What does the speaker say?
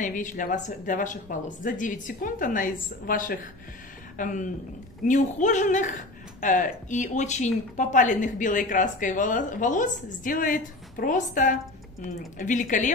Вещь для вас, для ваших волос. За 9 секунд она из ваших неухоженных и очень попаленных белой краской волос сделает просто великолепный.